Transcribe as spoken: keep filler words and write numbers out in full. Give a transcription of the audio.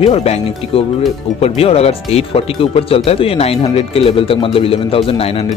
और bank Nifty के ऊपर भी, और अगर आठ सौ चालीस के ऊपर चलता है तो ये नौ सौ के लेवल तक, मतलब ग्यारह हज़ार नौ सौ।